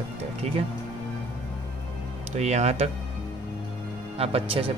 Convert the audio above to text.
सकते हैं, ठीक है। तो यहाँ तक आप अच्छे से।